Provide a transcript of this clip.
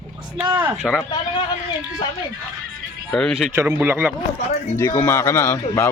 Bukas na! Sarap. Tama nga kami ngayon dito sa amin. Pero yung chicharong bulaklak, hindi ko makakana ah. Bawal.